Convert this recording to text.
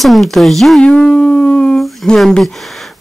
སུམ་དུ་བཞུགས་ཡོད་སྙམ་པའི།